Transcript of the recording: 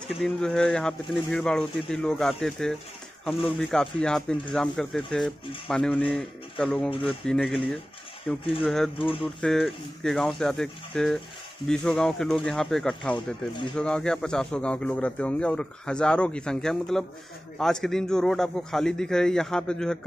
के दिन जो है यहाँ पे इतनी भीड़ भाड़ होती थी, लोग आते थे, हम लोग भी काफ़ी यहाँ पे इंतज़ाम करते थे पानी उनी का लोगों को जो है पीने के लिए, क्योंकि जो है दूर दूर से के गांव से आते थे, बीसों गांव के लोग यहाँ पे इकट्ठा होते थे। बीसों गांव के या पचासों गांव के लोग रहते होंगे और हज़ारों की संख्या, मतलब आज के दिन जो रोड आपको खाली दिख रही है यहाँ पे जो है।